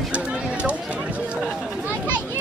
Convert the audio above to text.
Committing adultery.